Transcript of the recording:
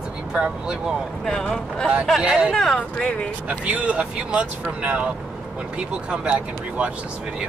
You probably won't. No. I don't know, maybe. A few months from now, when people come back and rewatch this video,